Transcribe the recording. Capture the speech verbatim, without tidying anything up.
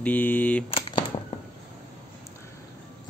Di.